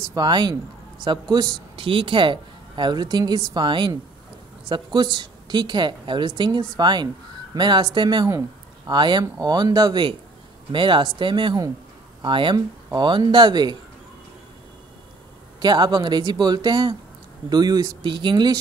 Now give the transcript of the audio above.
Fine. सब कुछ ठीक है। Everything is fine. सब कुछ ठीक है। Everything is fine. मैं रास्ते में हूँ। I am on the way. मैं रास्ते में हूँ। I am on the way. क्या आप अंग्रेजी बोलते हैं? Do you speak English?